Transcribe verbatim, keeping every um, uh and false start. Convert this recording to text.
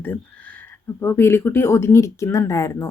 അപ്പോൾ പീലിക്കുട്ടി ഒതുങ്ങിയിരിക്കുന്നുണ്ടായിരുന്നു.